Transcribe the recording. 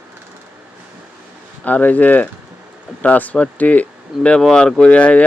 আর এই যে টাচপ্যাডটি ব্যবহার করে।